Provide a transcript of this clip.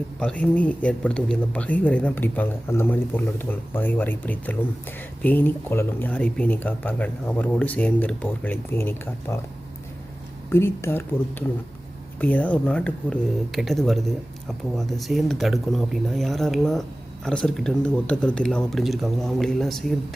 பகைமை ஏற்படுத்தக்கூடிய அந்த பகைவரை தான் பிரிப்பாங்க. அந்த மாதிரி பொருள் எடுத்துக்கணும். பகைவரை பிரித்தலும் பேணி கொளலும். யாரை பேணி காப்பார்கள்? அவரோடு சேர்ந்திருப்பவர்களை பேணி காப்பார். பிரித்தார் பொருத்தலும். இப்போ ஏதாவது ஒரு நாட்டுக்கு ஒரு கெட்டது வருது, அப்போது அதை சேர்ந்து தடுக்கணும் அப்படின்னா யார் யாரெல்லாம் அரசர்கிட்டேருந்து ஒத்த கருத்து இல்லாமல் பிரிஞ்சிருக்காங்களோ அவங்களையெல்லாம் சேர்த்து.